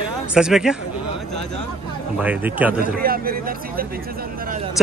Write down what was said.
सच में क्या भाई, देख क्या आता।